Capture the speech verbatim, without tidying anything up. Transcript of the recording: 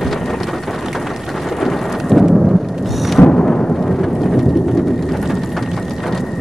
(no speech)